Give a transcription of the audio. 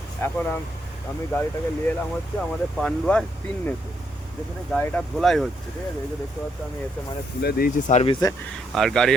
এখন আমি গাড়িটাকে নিয়ে এলাম হচ্ছে আমাদের পান্ডুয়া 3 নেতে, যেখানে গাড়িটা ধোলাই হচ্ছে, ঠিক আছে। এই যে দেখতে পাচ্ছ আমি এসে মানে তুলে দিয়েছি সার্ভিসে, আর গাড়ি।